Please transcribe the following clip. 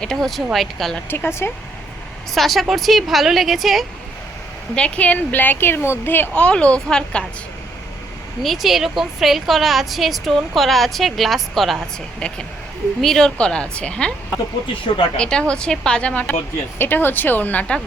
এটা হচ্ছে white colour, ঠিক আছে। সো আশা করছি ভালো লেগেছে। দেখেন ব্ল্যাকের মধ্যে অল ওভার কাজ, নিচে এরকম ফ্রেল করা আছে, স্টোন করা আছে, গ্লাস করা আছে, দেখেন মিরর করা আছে। হ্যাঁ, 2500 টাকা। এটা হচ্ছে পাজামাটা, এটা হচ্ছে ওড়নাটা।